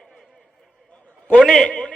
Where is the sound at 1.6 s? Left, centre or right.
Left.